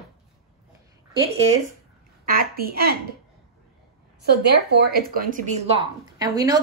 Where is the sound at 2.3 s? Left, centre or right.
Right.